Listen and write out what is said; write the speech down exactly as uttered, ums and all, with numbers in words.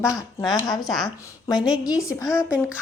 บาทนะคะพี่จ๋าหมายเลข ยี่สิบห้า เป็น